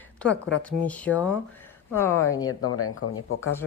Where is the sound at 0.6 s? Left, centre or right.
Centre.